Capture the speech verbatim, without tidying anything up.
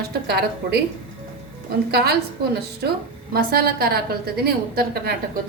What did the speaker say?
ಅಷ್ಟು ಖಾರದ ಪುಡಿ, ಒಂದು ಕಾಲು ಸ್ಪೂನಷ್ಟು ಮಸಾಲ ಖಾರ ಹಾಕೊಳ್ತಿದ್ದೀನಿ, ಉತ್ತರ ಕರ್ನಾಟಕದ್ದು.